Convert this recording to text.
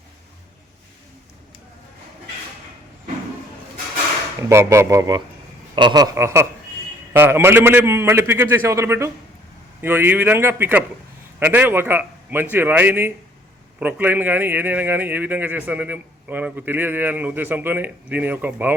బాబా బాబా, ఆహా ఆహా. మళ్ళీ మళ్ళీ మళ్ళీ పికప్ చేసి అవతల పెట్టు. ఇగో ఈ విధంగా పికప్ అంటే ఒక మంచి రాయిని ప్రొక్లైన్ కానీ ఏదైనా కానీ ఏ విధంగా చేస్తాననేది మనకు తెలియజేయాలనే ఉద్దేశంతోనే దీని యొక్క భావం.